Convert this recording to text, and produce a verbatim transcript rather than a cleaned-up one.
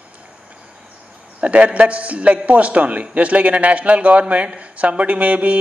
That, that's like post only. Just like in a national government, somebody may be